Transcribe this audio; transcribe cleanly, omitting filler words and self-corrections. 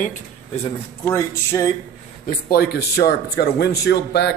Is in great shape. This bike is sharp. It's got a windshield back.